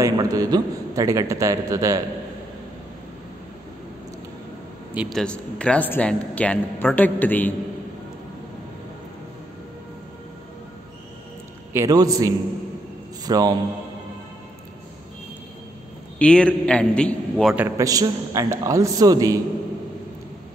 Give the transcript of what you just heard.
ಏನು ಮಾಡ್ತದೆ ಇದು? ತಡೆಗಟ್ಟುತ್ತಾ ಇರ್ತದೆ. If the grassland can protect the erosion from air and the water pressure and also the